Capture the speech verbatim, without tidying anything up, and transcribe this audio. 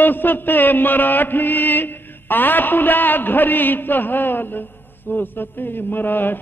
सोसते मराठी, आपुल्या घरीच हाल सोसते मराठी.